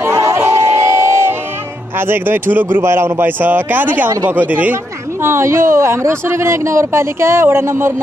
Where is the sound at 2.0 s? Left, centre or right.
Right.